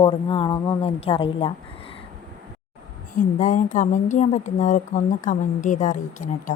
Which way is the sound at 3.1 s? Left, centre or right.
Left.